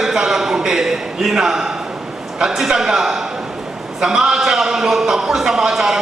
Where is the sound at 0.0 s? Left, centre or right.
Centre.